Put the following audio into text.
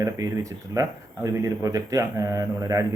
പേര് വെച്ചിട്ടുള്ള ആ ഒരു വലിയൊരു പ്രൊജക്റ്റ് നമ്മുടെ രാജഗിരി.